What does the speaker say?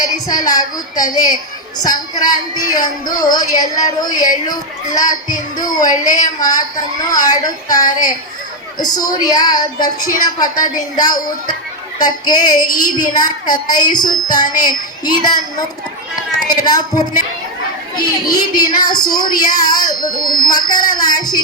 ಆಚರಿಸಲಾಗುತ್ತದೆ. ಸಂಕ್ರಾಂತಿಯಂದು ಎಲ್ಲರೂ ಎಳ್ಳು ಬೆಲ್ಲ ತಿಂದು ಒಳ್ಳೆಯ ಮಾತನ್ನು ಆಡುತ್ತಾರೆ. ಸೂರ್ಯ ದಕ್ಷಿಣ ಪಥದಿಂದ ಉತ್ತರ ಪಥಕ್ಕೆ ಈ ದಿನ ಚಲಾಯಿಸುತ್ತಾನೆ. ಇದನ್ನು ಉತ್ತರಾಯಣ ಪುಣ್ಯ. ಈ ದಿನ ಸೂರ್ಯ ಮಕರ ರಾಶಿ.